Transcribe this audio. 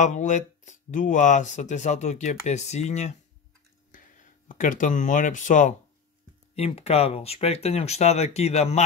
Tablet do aço. Até saltou aqui a pecinha. O cartão de memória, pessoal. Impecável. Espero que tenham gostado aqui da